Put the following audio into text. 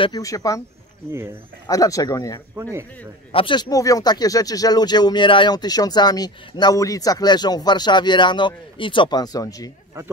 Szczepił się pan? Nie. A dlaczego nie? Bo nie chcę. A przecież mówią takie rzeczy, że ludzie umierają tysiącami, na ulicach leżą w Warszawie rano. I co pan sądzi?